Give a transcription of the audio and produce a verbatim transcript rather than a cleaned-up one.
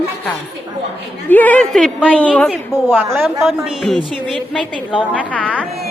ค่ะ ยี่สิบ วัยยี่สิบบวก เริ่มต้นดีชีวิตไม่ติดลบนะคะ